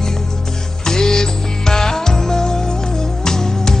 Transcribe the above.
You, my.